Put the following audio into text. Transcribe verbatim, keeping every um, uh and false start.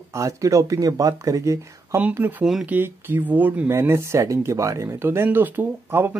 आज के टॉपिक में बात करेंगे हम अपने फ़ोन के keyboard manage setting के बारे में। तो then दोस्तों आप अपने